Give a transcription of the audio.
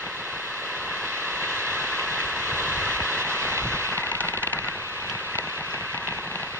(no speech)